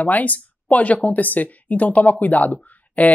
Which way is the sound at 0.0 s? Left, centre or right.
Left.